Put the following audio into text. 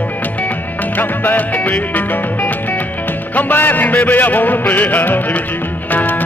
Come back, baby, come. Come back, baby, I wanna play house with you.